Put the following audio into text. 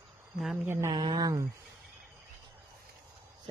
น้ำยะนาง